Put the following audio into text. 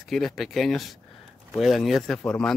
Quires pequeños puedan irse formando.